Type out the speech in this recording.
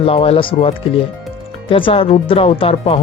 लावायला सुरुवात केली आहे. त्याचा रुद्र अवतार पाहून.